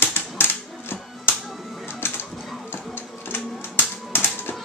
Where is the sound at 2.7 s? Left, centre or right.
Left.